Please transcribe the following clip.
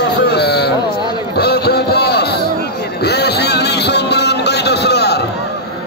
Bir to'pos 500 ming so'm bilan qaytasizlar.